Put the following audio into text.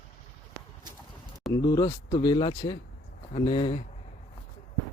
તંદુરસ્ત વેલા છે અને.